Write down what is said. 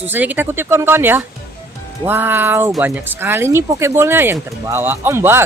Langsung saja kita kutip kawan-kawan ya. Wow, banyak sekali nih Pokeballnya yang terbawa ombak.